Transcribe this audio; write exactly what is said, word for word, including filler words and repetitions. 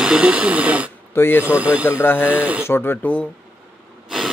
तो ये शॉर्टवे चल रहा है, शॉर्टवे टू।